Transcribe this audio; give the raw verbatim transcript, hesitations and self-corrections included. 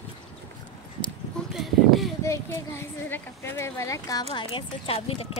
तो देखिए गाइस, मेरा कपड़े में बड़ा काम आ गया, इसमें चाबी रखे।